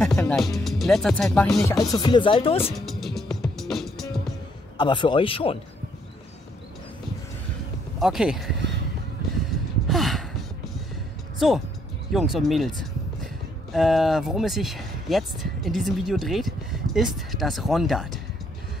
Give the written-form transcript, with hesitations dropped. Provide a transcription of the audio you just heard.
Nein, in letzter Zeit mache ich nicht allzu viele Saltos. Aber für euch schon. Okay. So, Jungs und Mädels. Worum es sich jetzt in diesem Video dreht, ist das Rondart.